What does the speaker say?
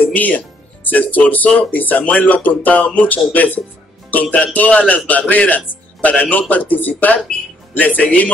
Temía, se esforzó, y Samuel lo ha contado muchas veces, contra todas las barreras para no participar, le seguimos.